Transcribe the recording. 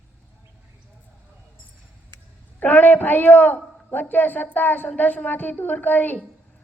ત્રણેય ભાઈઓ વચ્ચે સત્તા સંઘર્ષમાંથી દૂર કરી.